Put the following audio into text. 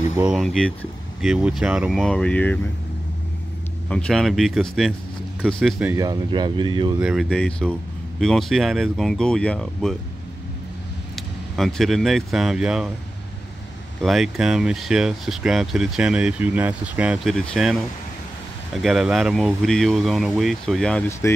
Your boy gonna get with y'all tomorrow, you hear me? I'm trying to be consistent, y'all, and drop videos every day. So we gonna see how that's gonna go, y'all. But until the next time, y'all. Like, comment, share, subscribe to the channel if you're not subscribed to the channel. I got a lot of more videos on the way, so y'all just stay.